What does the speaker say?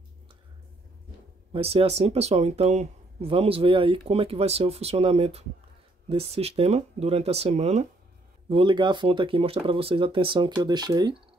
Vai ser assim, pessoal. Então vamos ver aí como é que vai ser o funcionamento desse sistema durante a semana. Vou ligar a fonte aqui e mostrar para vocês a tensão que eu deixei.